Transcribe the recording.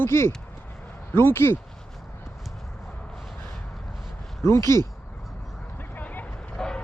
롱키 롱키 롱키.